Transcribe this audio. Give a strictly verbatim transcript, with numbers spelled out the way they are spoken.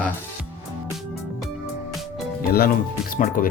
ಎಲ್ಲನೂ ಮಿಕ್ಸ್ ಮಾಡ್ಕೋಬೇಕು.